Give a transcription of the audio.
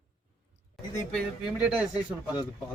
இது இப்போ இமிடியேட்டாக செய்ய சொல்லுப்பா.